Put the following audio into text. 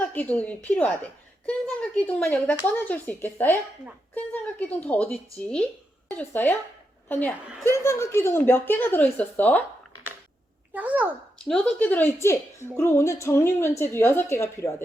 삼각기둥이 필요하대. 큰 삼각기둥만 여기다 꺼내줄 수 있겠어요? 네. 큰 삼각기둥 더 어디 있지? 해줬어요? 단우야, 큰 삼각기둥은 몇 개가 들어있었어? 여섯. 6개 들어있지? 네. 그리고 오늘 정육면체도 6개가 필요하대.